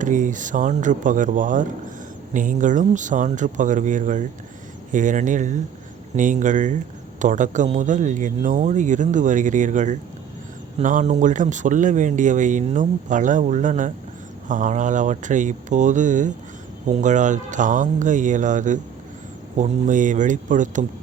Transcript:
சான்று பகர்வார், நீங்களும் சான்று பகர்வீர்கள். ஏனெனில் நீங்கள் தொடக்கமுதல் என்னோடு இருந்து வருகிறீர்கள். நான் உங்களிடம் சொல்ல வேண்டியவை இன்னும் பல உள்ளன. ஆனால் அவற்றை இப்போது உங்களால் தாங்க இயலாது. உண்மையை வெளிப்படுத்தும்.